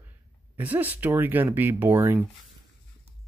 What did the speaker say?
Is this story going to be boring?